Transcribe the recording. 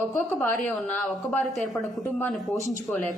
ఒక్కొక్క భార్య ఉన్న ఒక్క భార్యతో ఏర్పడిన కుటుంబాన్ని పోషించుకోలేక.